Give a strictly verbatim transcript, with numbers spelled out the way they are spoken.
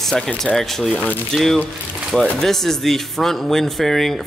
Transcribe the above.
Second to actually undo, but this is the front wind fairing.